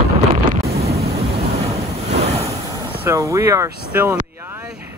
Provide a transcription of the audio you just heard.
So we are still in the eye.